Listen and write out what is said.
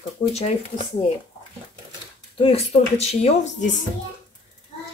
Какой чай вкуснее. То их столько чаев здесь.